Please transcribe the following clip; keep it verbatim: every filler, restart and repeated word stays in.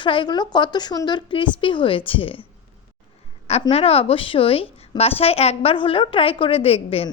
ফ্রাইগুলো কত সুন্দর ক্রিস্পি হয়েছে। আপনারা অবশ্যই বাসায় একবার হলেও ট্রাই করে দেখবেন।